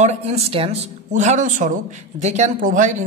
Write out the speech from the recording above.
For instance, উদাহরণস্বরূপ, they can provide.